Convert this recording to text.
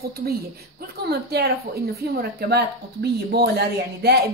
قطبية. كلكم بتعرفوا انه في مركبات قطبية polar، يعني ذائبة.